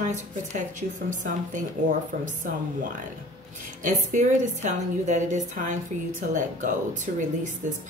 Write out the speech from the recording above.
Trying to protect you from something or from someone. And Spirit is telling you that it is time for you to let go, to release this